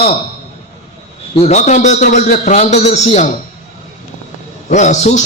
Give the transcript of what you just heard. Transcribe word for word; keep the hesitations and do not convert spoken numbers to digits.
ഈ ഡോക്ടർ അംബേദ്കർ വളരെ ക്രാന്തദർശിയാണ്. ആ, സൂക്ഷ്മ.